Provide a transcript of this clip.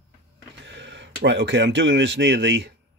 Right, okay, I'm doing this near the